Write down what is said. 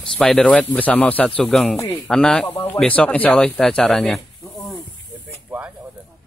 Spiderweb bersama Ustadz Sugeng. Karena besok insya Allah kita acaranya.